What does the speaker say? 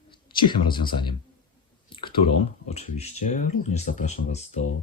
Cichym rozwiązaniem, którą oczywiście również zapraszam Was do